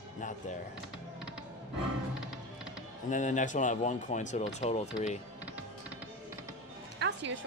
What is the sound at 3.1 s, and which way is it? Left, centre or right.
Speech, left.